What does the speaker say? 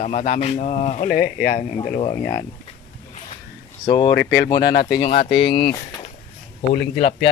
Sama namin uli. Yan, yung dalawang yan. So, refill muna natin yung ating huling tilapia.